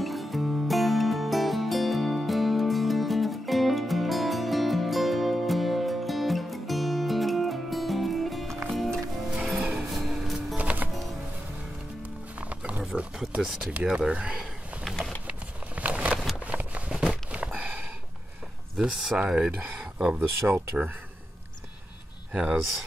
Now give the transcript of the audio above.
However, put this together, this side of the shelter has